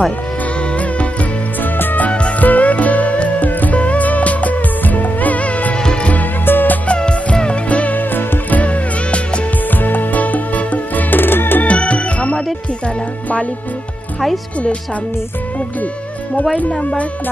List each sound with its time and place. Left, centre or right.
1.6 s music: left
2.0 s music: left
2.4 s music: left
6.4 s music: left
6.9 s music: left
9.8 s music: left
11.6 s music: left
16.5 s speech: left